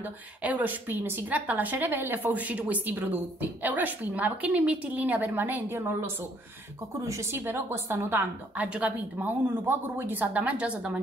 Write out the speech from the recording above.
Eurospin si gratta la cervella e fa uscire questi prodotti. Eurospin, ma perché ne metti in linea permanente? Io non lo so. Qualcuno dice sì, però costano tanto. Ha già capito, ma uno un poco voglio sa da mangiare, sa da mangiare.